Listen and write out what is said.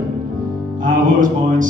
I was born.